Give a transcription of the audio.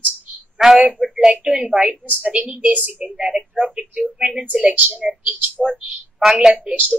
Now I would like to invite Ms. Harini Desikan, Director of Recruitment and Selection at Teach for Bangladesh, to